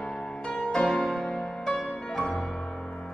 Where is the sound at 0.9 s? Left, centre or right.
Centre.